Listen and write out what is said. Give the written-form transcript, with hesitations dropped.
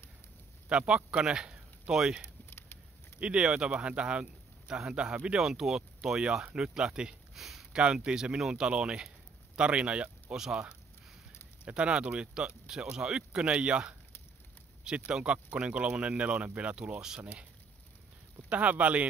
Tää pakkane toi ideoita vähän tähän videon tuottoon ja nyt lähti käyntiin se minun taloni tarina ja osa. Ja tänään tuli se osa ykkönen ja sitten on kakkonen, kolmonen, nelonen vielä tulossa. Niin. Mut tähän väliin.